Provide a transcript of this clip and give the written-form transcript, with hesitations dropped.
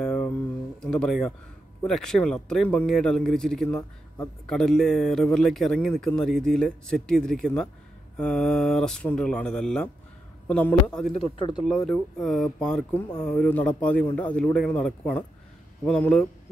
എന്താ പറയുക, ഒരു രക്ഷയുമില്ല. അത്രയും ഭംഗിയായിട്ട് അലങ്കരിച്ചിരിക്കുന്ന, കടലിലെ റിവറിലേക്ക് ഇറങ്ങി നിൽക്കുന്ന രീതിയിൽ സെറ്റ് ചെയ്തിരിക്കുന്ന റെസ്റ്റോറൻറ്റുകളാണ് ഇതെല്ലാം. അപ്പോൾ നമ്മൾ അതിന്റെ തൊട്ടടുത്തുള്ള ഒരു പാർക്കും ഒരു നടപ്പാതയുമുണ്ട്. അതിലൂടെ ഇങ്ങനെ നടക്കുവാണ്. അപ്പോൾ നമ്മൾ